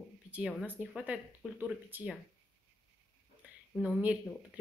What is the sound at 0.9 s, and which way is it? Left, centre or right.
Speech, centre.